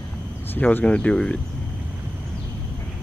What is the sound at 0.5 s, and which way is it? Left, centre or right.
Speech, left.